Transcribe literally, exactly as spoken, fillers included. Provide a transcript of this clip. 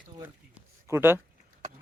कुठं?